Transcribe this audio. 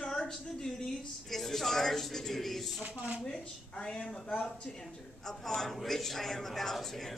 Discharge the duties Discharge the duties upon which I am about to enter. Upon which I am about to enter.